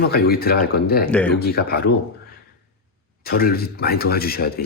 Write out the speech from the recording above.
아까 여기 들어갈 건데 네. 여기가 바로 저를 많이 도와주셔야 돼요.